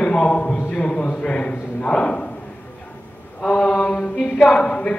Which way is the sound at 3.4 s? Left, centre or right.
Centre.